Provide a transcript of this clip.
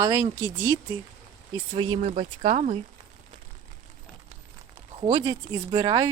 Маленькі діти із своїми батьками ходять і збирають.